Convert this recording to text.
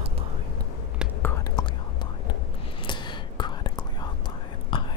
Online. Chronically online. Chronically online. I